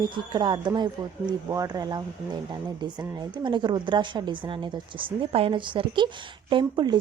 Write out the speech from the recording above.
మీకు ఇక్కడ అర్థమైపోతుంది ఈ బార్డర్ ఎలా ఉంటుంది ఏంటనే డిజైన్ అనేది. మనకి రుద్రాక్ష డిజైన్ అనేది వచ్చేసింది. పైన వచ్చేసరికి టెంపుల్.